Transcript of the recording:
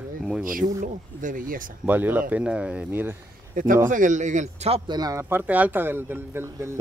Muy bonito. Chulo de belleza. Valió la pena venir. Estamos en el top, en la parte alta del.